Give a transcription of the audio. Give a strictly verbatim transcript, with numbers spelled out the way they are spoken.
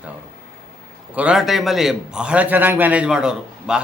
ಅವರು ಕೊರೋನಾ ಟೈಮಲ್ಲಿ ಬಹಳ ಚೆನ್ನಾಗಿ ಮ್ಯಾನೇಜ್ ಮಾಡೋರು. ಬಹಳ.